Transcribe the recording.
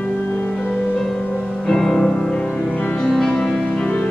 (no speech)